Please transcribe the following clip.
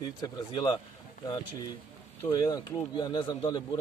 Brazila, znači to je jedan klub, ja ne znam da li je Buraz.